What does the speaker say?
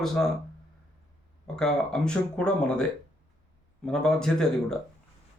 ఒక అంశం కూడా మనదే, మన బాధ్యత అది కూడా.